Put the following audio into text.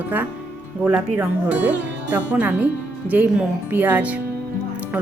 হালকা গোলাপি রং ধরবে, তখন আমি যেই পেঁয়াজ।